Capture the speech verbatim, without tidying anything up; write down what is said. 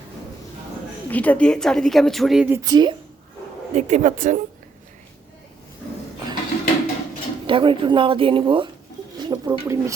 ঘিটা দিয়ে চারিদিকে আমি ছড়িয়ে দিচ্ছি, দেখতে পাচ্ছেন। এটা এখন একটু নাড়া দিয়ে নিব, যেন পুরোপুরি।